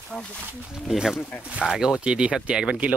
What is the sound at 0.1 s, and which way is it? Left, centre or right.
Speech, centre.